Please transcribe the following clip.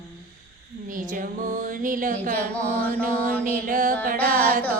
నిజమో నిలకమోనో నిలకడాతో.